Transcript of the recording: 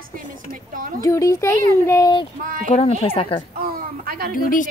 Name is McDonald. Duty's taking leg. Go down and play soccer. I got Duty's.